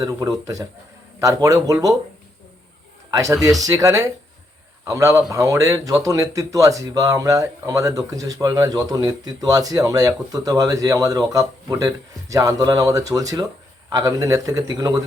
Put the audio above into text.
উপরে অত্যাচার। তারপরেও বলবো, আয়সাদি এসছে এখানে, আমরা ভাঙড়ের যত নেতৃত্ব আছি বা আমরা আমাদের দক্ষিণ চব্বিশ পরগনার যত নেতৃত্ব আছি, আমরা একত্রিতভাবে যে আমাদের ওয়াকফ বোর্ডের যে আন্দোলন আমাদের চলছিল, আগামী দিন এর থেকে তীক্ষ্ণ গতি।